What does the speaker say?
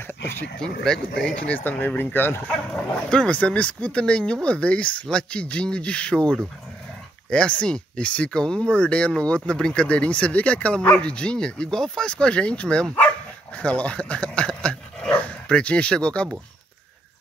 O Chiquinho prega o dente nesse também brincando. Turma, você não escuta nenhuma vez latidinho de choro. É assim, eles ficam um mordendo o outro na brincadeirinha. Você vê que é aquela mordidinha, igual faz com a gente mesmo. Olha lá. Pretinha chegou, acabou.